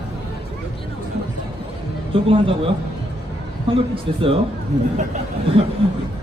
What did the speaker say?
조금 한다고요? 한글 패치 됐어요.